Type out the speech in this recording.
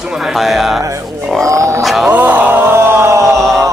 係啊。